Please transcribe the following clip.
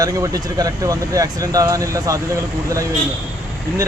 Steering പൊട്ടിച്ചിട്ട് correct വന്നിട്ട് accident ആകാനുള്ള സാധ്യതകൾ കൂടുതലായി വരുന്നു. ഇന്ന്.